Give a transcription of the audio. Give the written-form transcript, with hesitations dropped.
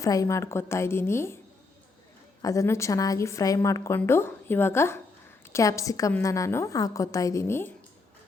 Fry ಮಾಡ್ಕೋತಾ ಇದ್ದೀನಿ. ಅದನ್ನು ಚೆನ್ನಾಗಿ ಫ್ರೈ ಮಾಡಿಕೊಂಡು ಇವಾಗ ಕ್ಯಾಪ್ಸಿಕಮ್ನ ನಾನು ಹಾಕೋತಾ ಇದ್ದೀನಿ.